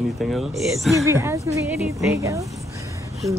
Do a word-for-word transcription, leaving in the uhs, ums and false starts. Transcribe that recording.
Anything else? Yes, if you ask me anything else.